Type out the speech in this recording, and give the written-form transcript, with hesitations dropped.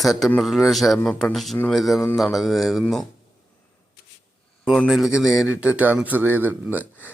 സെപ്റ്റംബറിലെ ക്ഷേമ പെൻഷൻ വിതരണം നടന്നിരുന്നു. അക്കൗണ്ടിലേക്ക് നേരിട്ട് ട്രാൻസ്ഫർ ചെയ്തിട്ടുണ്ട്.